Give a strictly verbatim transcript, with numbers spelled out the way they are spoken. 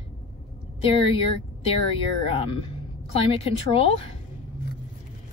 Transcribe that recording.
There are your, there are your um, climate control.